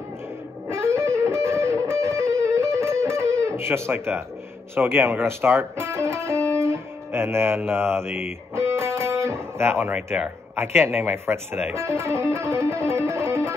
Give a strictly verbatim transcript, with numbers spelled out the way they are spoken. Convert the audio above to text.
Just like that. So again, we're gonna start, and then uh, the that one right there. I can't name my frets today.